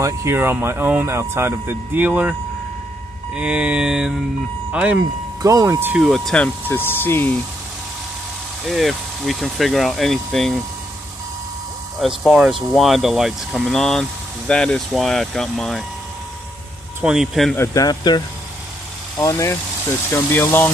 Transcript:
Here on my own outside of the dealer, and I'm going to attempt to see if we can figure out anything as far as why the light's coming on. That is why I got my 20-pin adapter on there. So it's going to be a long